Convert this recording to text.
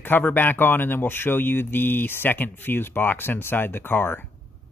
Cover back on, and then we'll show you the second fuse box inside the car.